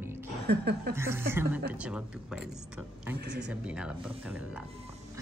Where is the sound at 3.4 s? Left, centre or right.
Centre.